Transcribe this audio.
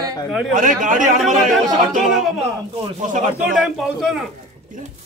अरे गाडी हाड मरे, कसो काडटलो? बाबा, अर्दो टायम पावचो ना.